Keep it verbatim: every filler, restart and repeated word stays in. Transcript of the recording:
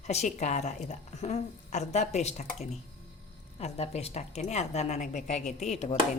ಹಸಿ ಖಾರ ಇದು. ಹಾಂ, ಅರ್ಧ ಪೇಸ್ಟ್ ಹಾಕ್ತೀನಿ, ಅರ್ಧ ಪೇಸ್ಟ್ ಹಾಕ್ತೀನಿ, ಅರ್ಧ ನನಗೆ ಬೇಕಾಗೈತಿ ಇಟ್ಕೋತೀನಿ.